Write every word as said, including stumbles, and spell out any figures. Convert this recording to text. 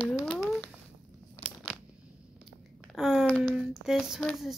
Um, this was a